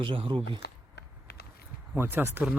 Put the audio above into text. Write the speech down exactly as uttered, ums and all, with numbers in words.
Дуже грубі. Оця сторона.